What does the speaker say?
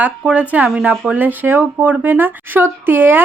রাগ করেছে, আমি না পড়লে সেও পড়বে না। সত্যি।